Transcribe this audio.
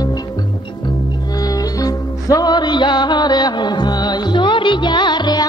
សូរិយារាំងហើយ សូរិយារាំ